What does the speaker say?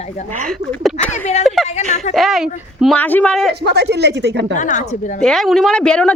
এই মাসি মানে মাথায় চলে যাচ্ছি তো এখানটা। না আছে বেরানো। এই উনি মানে বেরোনোর।